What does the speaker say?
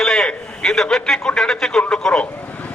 இந்த வெற்றி கூட்டம் நடத்தி கொண்டிருக்கிறோம்.